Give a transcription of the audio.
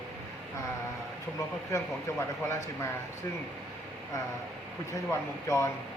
ชมรมพระเครื่องของจังหวัดนครราชสีมา ซึ่ง คุณชัชวาลวงจร